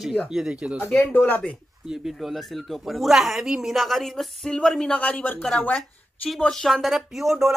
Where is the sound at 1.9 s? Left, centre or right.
Centre.